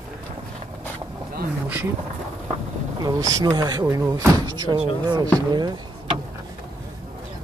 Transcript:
Мошин рӯшной, ойно чор ойна рӯшной.